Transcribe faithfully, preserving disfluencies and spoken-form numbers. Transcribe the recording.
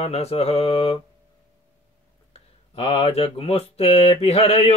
आजग्मुस्तेऽपि हरयो।